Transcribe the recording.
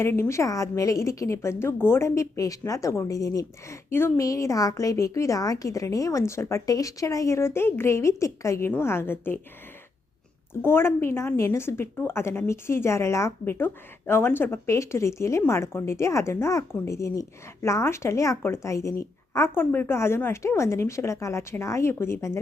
2 ನಿಮಿಷ ಆದಮೇಲೆ ಇದಕ್ಕೇ ಬಂದು ಗೋಡಂಬಿ ಪೇಸ್ಟ್ನ ತೊಗೊಂಡಿದ್ದೀನಿ. ಇದು ಮೇನ್, ಇದು ಹಾಕಲೇಬೇಕು. ಇದು ಹಾಕಿದ್ರೇ ಒಂದು ಸ್ವಲ್ಪ ಟೇಸ್ಟ್ ಚೆನ್ನಾಗಿರುತ್ತೆ, ಗ್ರೇವಿ ತಿಕ್ಕಾಗಿಯೂ ಆಗುತ್ತೆ. ಗೋಡಂಬಿನ ನೆನೆಸ್ಬಿಟ್ಟು ಅದನ್ನು ಮಿಕ್ಸಿ ಜಾರಲ್ಲಿ ಹಾಕ್ಬಿಟ್ಟು ಒಂದು ಸ್ವಲ್ಪ ಪೇಸ್ಟ್ ರೀತಿಯಲ್ಲಿ ಮಾಡ್ಕೊಂಡಿದ್ದೆ, ಅದನ್ನು ಹಾಕ್ಕೊಂಡಿದ್ದೀನಿ. ಲಾಸ್ಟಲ್ಲಿ ಹಾಕ್ಕೊಳ್ತಾ ಇದ್ದೀನಿ. ಹಾಕ್ಕೊಂಡ್ಬಿಟ್ಟು ಅದನ್ನು ಅಷ್ಟೇ 1 ನಿಮಿಷಗಳ ಕಾಲ ಚೆನ್ನಾಗಿ ಕುದಿ ಬಂದರೆ.